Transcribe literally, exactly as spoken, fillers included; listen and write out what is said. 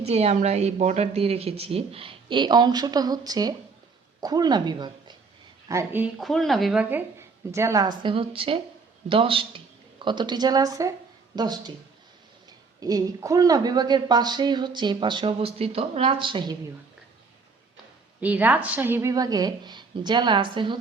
যে আমরা এই বর্ডার দিয়ে রেখেছি, এই অংশটা হচ্ছে খুলনা বিভাগ। আর এই খুলনা বিভাগে জেলা আছে হচ্ছে দশটি। কতটি জেলা আছে? দশটি। এই খুলনা বিভাগের পাশেই হচ্ছে, এই পাশে অবস্থিত রাজশাহী বিভাগ। এই রাজশাহী বিভাগে জেলা আছে।